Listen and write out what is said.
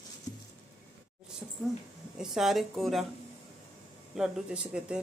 ये सारे कोरा लड्डू जैसे कहते हैं।